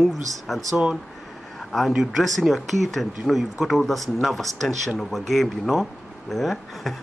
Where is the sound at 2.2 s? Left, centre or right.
Centre.